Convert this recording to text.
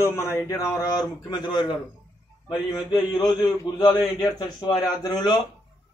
మన ఎన్టీ రామారావు గారు ముఖ్యమంత్రి వారు గారు. మరి ఈ మధ్య ఈరోజు గురజాల ఎన్టీఆర్ ట్రస్ట్ వారి ఆధ్వర్యంలో.